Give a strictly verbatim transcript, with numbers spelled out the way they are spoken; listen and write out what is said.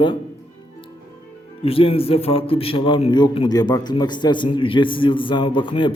Üzerinizde farklı bir şey var mı yok mu diye baktırmak isterseniz ücretsiz yıldızname bakımı yapın.